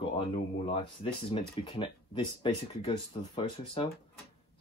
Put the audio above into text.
Got our normal life. So this is meant to be connect. This basically goes to the photocell.